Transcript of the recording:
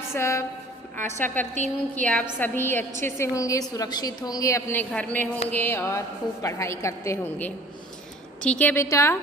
सब आशा करती हूँ कि आप सभी अच्छे से होंगे, सुरक्षित होंगे, अपने घर में होंगे और खूब पढ़ाई करते होंगे। ठीक है बेटा।